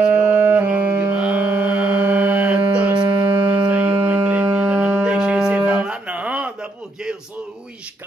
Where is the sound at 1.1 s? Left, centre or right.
Right.